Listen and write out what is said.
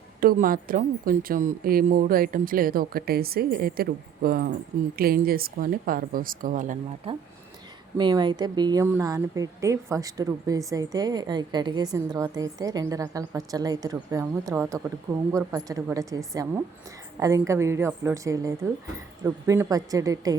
మాత్రం కొంచెం ఈ మూడు ఐటమ్స్లో ఏదో ఒకటేసి అయితే క్లీన్ చేసుకొని పారబోసుకోవాలన్నమాట. మేమైతే బియ్యం నానబెట్టి ఫస్ట్ రుబ్బేసి అయితే అవి కడిగేసిన తర్వాత అయితే రెండు రకాల పచ్చళ్ళు అయితే రుబ్బాము. తర్వాత ఒకటి గోంగూర పచ్చడి కూడా చేసాము. అది ఇంకా వీడియో అప్లోడ్ చేయలేదు. రుబ్బిన పచ్చడి.